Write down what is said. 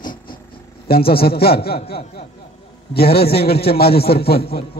त्यांचा सत्कार गेहरासिंहगडचे माजी सरपंच.